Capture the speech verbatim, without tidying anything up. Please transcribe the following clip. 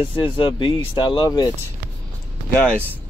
This is a beast. I love it. Guys,